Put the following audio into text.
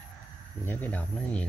Mình nhớ cái đọt nó gì.